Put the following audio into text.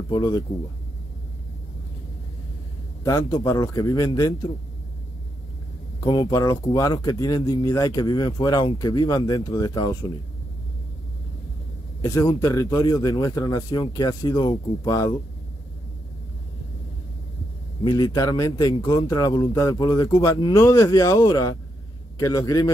Pueblo de Cuba. Tanto para los que viven dentro como para los cubanos que tienen dignidad y que viven fuera, aunque vivan dentro de Estados Unidos. Ese es un territorio de nuestra nación que ha sido ocupado militarmente en contra de la voluntad del pueblo de Cuba, no desde ahora que los esgrimen.